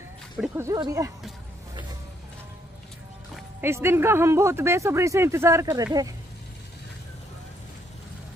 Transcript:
बड़ी खुशी हो रही है। इस दिन का हम बहुत बेसब्री से इंतजार कर रहे थे।